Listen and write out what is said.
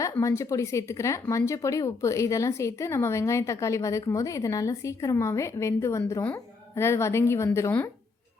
மஞ்சள் பொடி சேர்த்துக்கிறேன். மஞ்சள் பொடி, உப்பு இதெல்லாம் சேர்த்து நம்ம வெங்காயம் தக்காளி வதக்கும் போது இது நல்லா சீக்கிரமாகவே வெந்து வந்துடும், அதாவது வதங்கி வந்துடும்.